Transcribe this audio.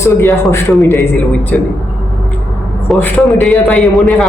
গিয়া কষ্ট মিটাইছিল, বুঝছো নি? কষ্ট মিটাইয়া তাই এমন এক।